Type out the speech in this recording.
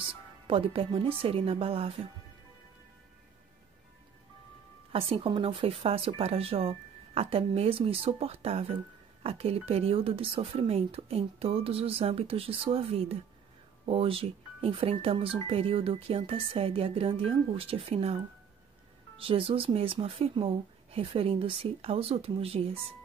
Pode permanecer inabalável. Assim como não foi fácil para Jó, até mesmo insuportável, aquele período de sofrimento em todos os âmbitos de sua vida, hoje enfrentamos um período que antecede a grande angústia final. Jesus mesmo afirmou, referindo-se aos últimos dias.